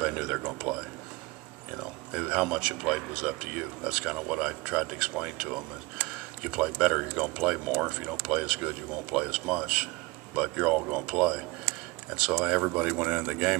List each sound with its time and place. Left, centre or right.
0.0 s a sound: centre
0.4 s a man's voice: right
12.4 s speech: centre